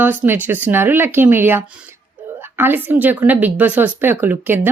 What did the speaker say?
House. మీరు చూస్తున్నారు lucky media. ఆలస్యం చేయకుండా బిగ్ బాస్ హౌస్పై ఒక లుక్ ఇద్దాం.